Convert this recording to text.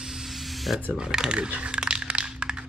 That's a lot of coverage.